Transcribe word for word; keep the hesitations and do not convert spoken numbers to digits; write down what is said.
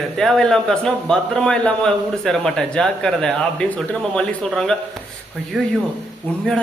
தேவையில்லாம பேசினா பத்திரமா இல்லாம வீடு சேர மாட்டேன், ஜாக்கிரதை அப்படின்னு சொல்லிட்டு நம்ம மல்லி சொல்றாங்க. ஐயோ, உண்மையாடா.